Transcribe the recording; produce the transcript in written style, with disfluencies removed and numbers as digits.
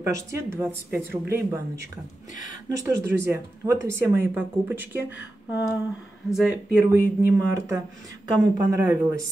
Паштет 25 рублей баночка. Ну что ж, друзья, вот и все мои покупочки за первые дни марта. Кому понравилось,